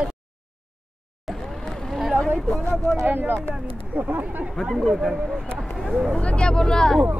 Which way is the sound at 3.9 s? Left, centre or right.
Right.